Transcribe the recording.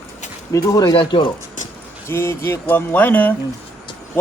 બીજું શું રહી જાય કેવડો? જે જે કોમ હોય ને.